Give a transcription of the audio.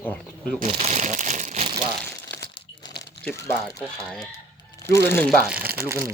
อ๋อลูกหนึ่งนะ ว่า10 บาทเขาขาย ลูกละ1 บาทครับลูกละ